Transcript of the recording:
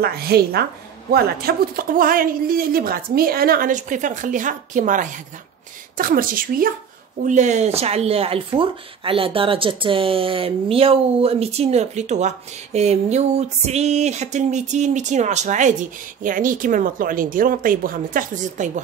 هايلة. Voilà، تحبوا تثقبوها يعني اللي بغات، mais أنا je préfère نخليها كيما راهي هكذا. تخمر شي شوية ولا نشعل على ال four على درجه 100 و 200 plutôt 190 حتى ل 200 210 عادي، يعني كيما المطلوع اللي نديروه نطيبوها من تحت وزيد نطيبوها.